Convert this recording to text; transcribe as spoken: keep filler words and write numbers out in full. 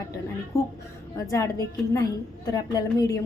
वाटण आणि खूप जाड देखील नाही, तर आपल्याला मीडियम.